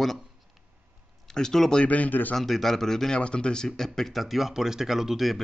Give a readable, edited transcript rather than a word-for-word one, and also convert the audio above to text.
Bueno, esto lo podéis ver interesante y tal, pero yo tenía bastantes expectativas por este Call of Duty de